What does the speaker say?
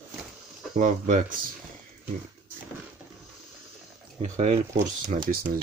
Love Bags. Михаил Корс написано.